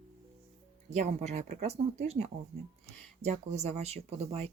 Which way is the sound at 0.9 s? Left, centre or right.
Right.